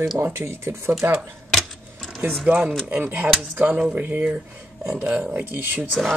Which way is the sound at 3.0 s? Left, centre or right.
Right.